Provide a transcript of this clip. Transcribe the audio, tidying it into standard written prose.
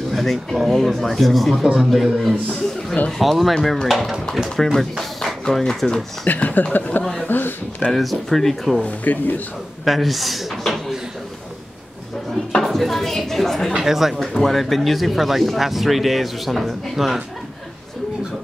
I think all of my ピアノ八田さんです。 All of my memory is pretty much going into this. That is pretty cool. Good use. That is. It's like what I've been using for like the past 3 days or something. No.